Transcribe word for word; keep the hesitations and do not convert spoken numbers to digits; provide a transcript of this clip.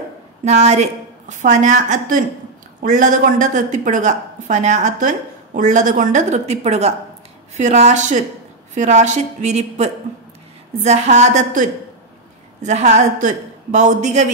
നാര്. ഫനാഅത്തുൻ ഉള്ളത് കൊണ്ട് തൃപ്തിപ്പെടുക. ഫനാഅത്തുൻ ഉള്ളത് കൊണ്ട് തൃപ്തിപ്പെടുക. ഫിറാഷുൻ ഫിറാഷുൻ വിരിപ്പ്. സഹാദത്തുൻ സഹാദത്തുൻ ഭൗതിക.